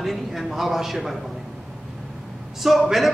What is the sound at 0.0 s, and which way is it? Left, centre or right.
A man's voice, centre.